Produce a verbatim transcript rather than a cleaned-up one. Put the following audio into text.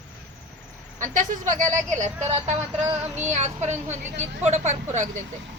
आणि तसंच बघायला गेलं तर आता मात्र मी आजपर्यंत म्हणते की थोडंफार खुराक देते.